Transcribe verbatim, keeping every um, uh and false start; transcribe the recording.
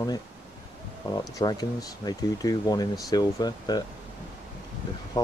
On it. I like the dragons. They do do one in the silver, but the